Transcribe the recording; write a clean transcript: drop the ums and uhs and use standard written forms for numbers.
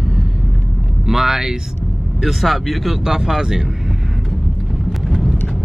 Mas eu sabia o que eu tava fazendo.